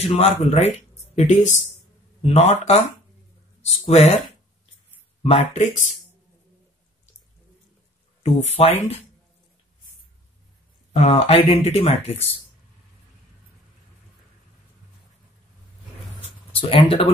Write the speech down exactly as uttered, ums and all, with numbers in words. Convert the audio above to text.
Mark, will write it is not a square matrix to find uh, identity matrix. So end the double.